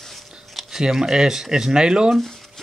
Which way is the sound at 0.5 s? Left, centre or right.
Centre.